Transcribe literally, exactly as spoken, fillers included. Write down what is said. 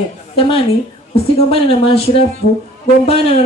Jamani, usigombane na maashirafu, gombana na.